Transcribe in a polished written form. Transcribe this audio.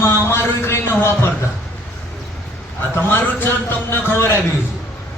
અમારું કઈ ન વાપરતા, આ તમારું જ છે, તમને ખવડાવ્યું છે.